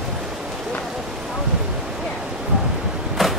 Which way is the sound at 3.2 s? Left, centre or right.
Centre.